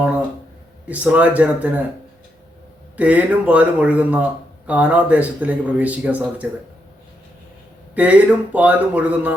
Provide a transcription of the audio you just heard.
Israel ജനത്തിന് തേനും പാലും ഒഴുകുന്ന കാനാൻ ദേശത്തിലേക്ക് പ്രവേശിക്കാൻ സാധിച്ചത്. തേനും പാലും ഒഴുകുന്ന